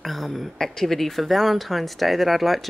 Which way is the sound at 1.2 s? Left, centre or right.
Centre.